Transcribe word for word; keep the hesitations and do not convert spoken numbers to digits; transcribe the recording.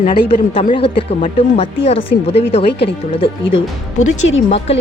நடைபெறும் தமிழகத்திற்கு மட்டும் மத்திய அரசின் உதவித்தொகை கிடைத்துள்ளது. இது புதுச்சேரி மக்கள்.